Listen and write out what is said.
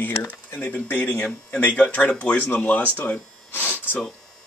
Here, and they've been baiting him, and they got tried to poison him last time. So.